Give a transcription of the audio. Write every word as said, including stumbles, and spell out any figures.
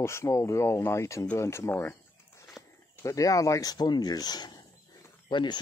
Smoulder all night and burn tomorrow. But they are like sponges. When it's